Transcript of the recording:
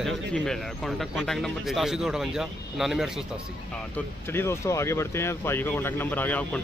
Female है। Contact number 8728 99887। हाँ, तो चलिए दोस्तों आगे बढ़ते हैं। भाई का कॉन्टैक्ट नंबर आ गया, आप।